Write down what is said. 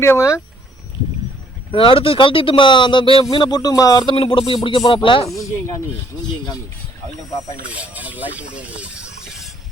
அவன் அடுத்து கழட்டிட்டு அந்த மீனை போட்டு அடுத்த மீன் போட்டு போய் பிடிக்க போறாப்புல. மூஞ்சியும் காமி, மூஞ்சியும் காமி. அவங்க பார்ப்பாங்க இல்லை, உனக்கு லைக் விடுவாங்க.